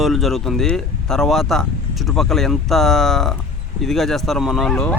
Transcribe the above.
రోజులు జరుగుతుంది. తర్వాత చుట్టుపక్కల ఎంత ఇదిగా చేస్తారో మన వాళ్ళు.